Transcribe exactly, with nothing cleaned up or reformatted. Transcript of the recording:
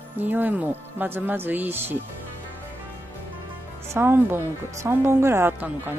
匂いもまずまずいいし、さんぼん、さんぼんぐらいあったのかな。